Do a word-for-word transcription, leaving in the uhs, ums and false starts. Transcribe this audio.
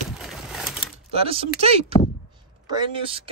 That is some tape. Brand new.